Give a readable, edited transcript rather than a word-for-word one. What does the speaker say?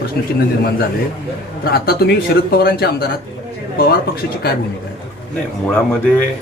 प्रश्नचिन्ह निर्माण झाले. तर आता तुम्ही शरद पवारांचे आमदार आहात, पवार पक्षाची काय भूमिका आहे? नाही, मुळामध्ये.